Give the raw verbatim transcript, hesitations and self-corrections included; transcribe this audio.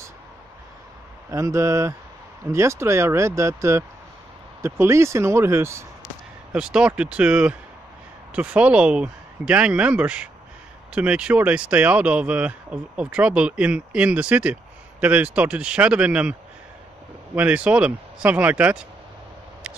And uh, and yesterday I read that uh, the police in Aarhus have started to to follow gang members to make sure they stay out of, uh, of, of trouble in, in the city. That they started shadowing them when they saw them, something like that.